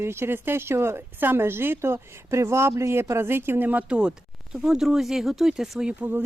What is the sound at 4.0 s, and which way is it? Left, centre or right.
Speech, centre.